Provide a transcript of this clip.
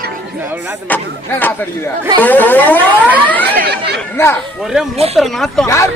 என்ன நாத்தம் அடிக்குது? என்ன? ஒரே மூத்திர நாத்தம். யார்?